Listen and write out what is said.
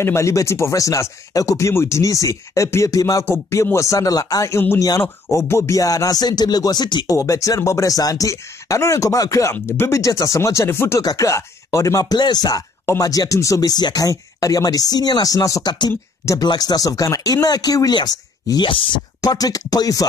Ɛne ma Liberty Professionals ɛkɔpie mu Udinese, ɛpiepie mu akɔpie mu wɔ Sunderland a mu nia no ɔbɔ biara na asɛntem Lagos City ɔbɛkyerɛ no bɔberɛ saa. Nti ɛno ne nkɔmɔ akra Baby Jet Asamoah kyɛ ne foto kakra ɔde ma players a ɔmagye atum so bɛsi akan ɛde ama the senior national soccer team, the Black Stars of Ghana. Inaki Williams, yes, Patrick Poifa.